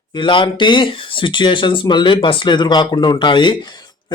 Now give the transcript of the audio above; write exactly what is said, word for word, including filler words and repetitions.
ఇలాంటి సిచ్యుయేషన్స్ మళ్ళీ బస్సులు ఎదురు కాకుండా ఉంటాయి.